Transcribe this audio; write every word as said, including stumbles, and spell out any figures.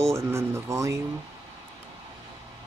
And then the volume.